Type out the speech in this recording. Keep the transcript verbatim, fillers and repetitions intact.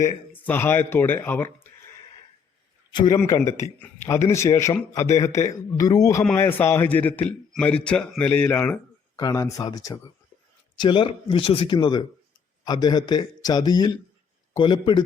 സഹായത്തോടെ അവർ ചുരം കണ്ടെത്തി. അതിനുശേഷം അദ്ദേഹത്തെ ദുരൂഹമായ സാഹചര്യത്തിൽ മരിച്ച നിലയിലാണ് കാണാൻ സാധിച്ചത്. ചിലർ വിശ്വസിക്കുന്നത് അദ്ദേഹത്തെ ചതിയിൽ കൊലപ്പെടുത്തി.